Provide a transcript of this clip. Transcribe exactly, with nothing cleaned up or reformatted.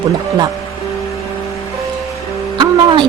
Bulaklak. Ang mga